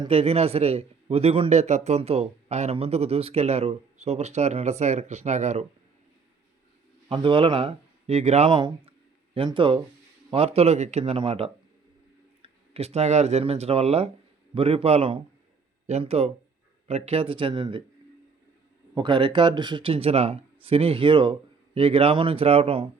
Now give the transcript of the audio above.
ఎంత ఎదిగినా సరే ఒదిగుండే తత్వంతో ఆయన ముందుకు దూసుకెళ్లారు సూపర్ స్టార్ నటశేఖర కృష్ణ గారు. అందువలన ఈ గ్రామం ఎంతో వార్తలోకి ఎక్కిందన్నమాట. కృష్ణ గారు జన్మించడం వల్ల బుర్రిపాలెం ఎంతో ప్రఖ్యాతి చెందింది. ఒక రికార్డు సృష్టించిన సినీ హీరో ఈ గ్రామం నుంచి రావడం.